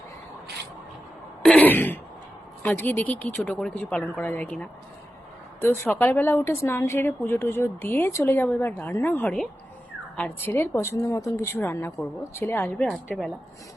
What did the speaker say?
আজকে দেখি কি ছোট করে কিছু পালন করা যায় কিনা। তো সকালবেলা উঠে স্নান সেরে পুজো টুজো দিয়ে চলে যাবো এবার রান্নাঘরে। আর ছেলের পছন্দ মতন কিছু রান্না করব। ছেলে আসবে রাত্রেবেলা।